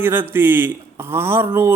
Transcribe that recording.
1600.